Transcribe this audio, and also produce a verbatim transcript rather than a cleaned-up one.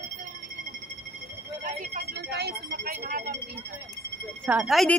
Kasi pag doon tayo sumakay, mahabang pila. Saan? Ay, dito.